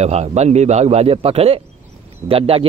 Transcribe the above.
One विभाग वाले पकड़े गड्ढा के।